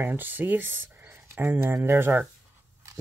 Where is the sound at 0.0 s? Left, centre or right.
Right.